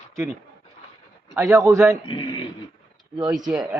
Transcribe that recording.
বুঝছো নি? আচ্ছা, কওছাইন, অইছে,